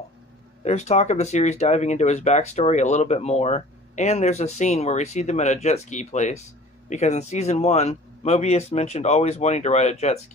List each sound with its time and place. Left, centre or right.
0.7 s speech: left